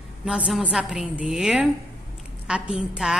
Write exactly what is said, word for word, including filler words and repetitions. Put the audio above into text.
Nós vamos aprender a pintar.